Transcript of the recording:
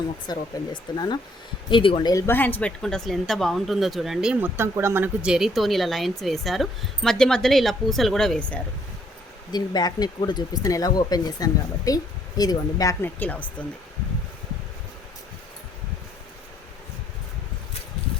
ఒకసారి ఓపెన్ చేస్తున్నాను. ఇదిగోండి, ఎల్బో హ్యాండ్స్ పెట్టుకుంటే అసలు ఎంత బాగుంటుందో చూడండి. మొత్తం కూడా మనకు జరీతోని ఇలా లైన్స్ వేశారు, మధ్య మధ్యలో ఇలా పూసలు కూడా వేశారు. దీనికి బ్యాక్ నెక్ కూడా చూపిస్తాను, ఎలాగో ఓపెన్ చేశాను కాబట్టి. ఇదిగోండి, బ్యాక్ నెక్ ఇలా వస్తుంది.